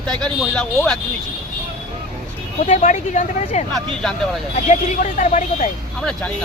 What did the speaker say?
ছিনতাইকারী মহিলা ও একজনই ছিল। কোথায় বাড়ি কি জানতে পেরেছেন? না, কিছু জানতে পারা যায়। আর যে চুরি করেছে তার বাড়ি কোথায়? আমরা জানি না।